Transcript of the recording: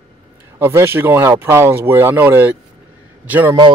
Eventually going to have problems with. I know that General Motors.